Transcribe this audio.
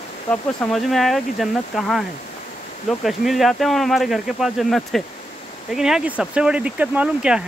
तो आपको समझ में आएगा कि जन्नत कहाँ है। लोग कश्मीर जाते हैं और हमारे घर के पास जन्नत है। लेकिन यहाँ की सबसे बड़ी दिक्कत मालूम क्या है?